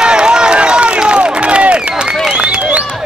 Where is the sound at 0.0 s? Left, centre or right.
Right.